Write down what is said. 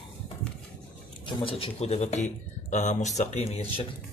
نتوما تتشوفوا دابا كي راها مستقيميه الشكل.